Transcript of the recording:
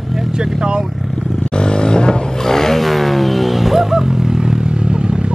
Check it out.